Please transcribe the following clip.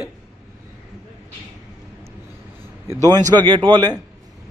ये 2 इंच का gate wall है।